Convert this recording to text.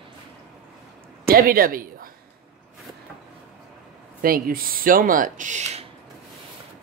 Debbie W. Thank you so much.